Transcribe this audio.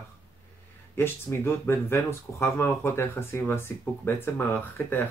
יש צמידות בין ונוס, כוכב מערכות היחסים והסיפוק, בעצם מערכת היחסים.